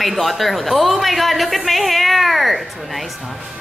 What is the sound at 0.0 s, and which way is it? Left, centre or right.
A woman's voice, centre.